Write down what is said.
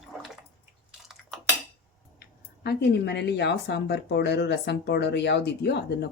ಹಾಗೆ ನಿಮ್ಮ ಮನೇಲಿ ಯಾವ ಸಾಂಬಾರು ಪೌಡರು, ರಸಂ ಪೌಡರು ಯಾವುದಿದೆಯೋ ಅದನ್ನು.